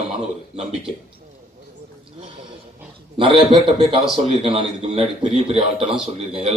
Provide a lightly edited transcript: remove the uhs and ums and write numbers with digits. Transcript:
ஒரு நம்பிக்கை. நிறைய பேர்கிட்ட போய் கதை சொல்லியிருக்கேன் நான் இதுக்கு முன்னாடி, பெரிய பெரிய ஆள்கிட்டலாம் சொல்லியிருக்கேன்.